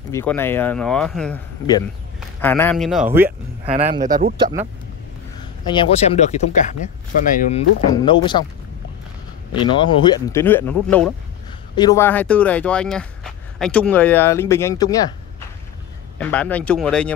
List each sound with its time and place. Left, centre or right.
0.1 s speech: centre
3.3 s speech: centre
5.7 s speech: centre
9.5 s speech: centre
16.2 s speech: centre